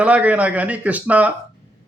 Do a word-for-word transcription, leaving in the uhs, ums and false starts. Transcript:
ఎలాగైనా కానీ కృష్ణా.